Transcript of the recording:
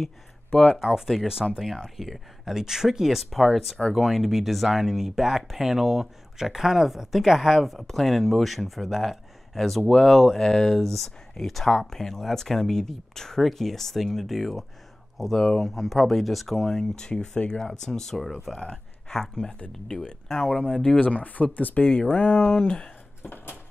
But I'll figure something out here. Now the trickiest parts are going to be designing the back panel, which I think I have a plan in motion for that, as well as a top panel. That's going to be the trickiest thing to do, although I'm probably just going to figure out some sort of hack method to do it. Now what I'm going to do is I'm going to flip this baby around.